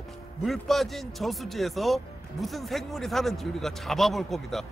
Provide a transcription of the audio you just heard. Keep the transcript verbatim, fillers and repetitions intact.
물 빠진 저수지에서 무슨 생물이 사는지 우리가 잡아볼 겁니다.